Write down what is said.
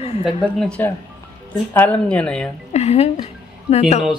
Dagdag na siya. Alam niya na yan. He knows.